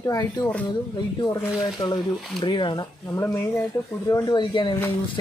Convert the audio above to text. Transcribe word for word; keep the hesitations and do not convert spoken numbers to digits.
ഏറ്റവും ഹൈറ്റ് കുറഞ്ഞതും വെയിറ്റ് കുറഞ്ഞതുമായിട്ടുള്ള ഒരു ബ്രീഡാണ്. നമ്മൾ മെയിനായിട്ട് കുതിരവണ്ടി വലിക്കാൻ ഇതിനെ യൂസ്.